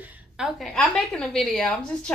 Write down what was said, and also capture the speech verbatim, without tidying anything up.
Okay, I'm making a video. I'm just trying.